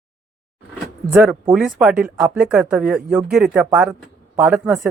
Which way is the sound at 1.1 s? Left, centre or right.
Centre.